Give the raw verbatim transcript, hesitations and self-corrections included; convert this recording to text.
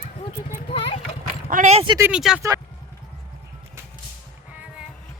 আরে এসছি, তুই নিচে আসতে পার।